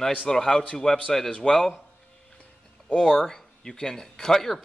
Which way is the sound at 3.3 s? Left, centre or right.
Centre.